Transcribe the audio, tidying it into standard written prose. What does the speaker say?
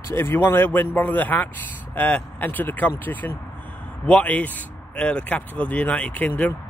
If you want to win one of the hats, enter the competition. What is the capital of the United Kingdom?